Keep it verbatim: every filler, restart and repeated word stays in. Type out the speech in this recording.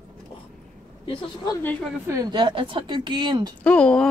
Jetzt hast du gerade nicht mehr gefilmt. Er, es hat gegähnt. Oh.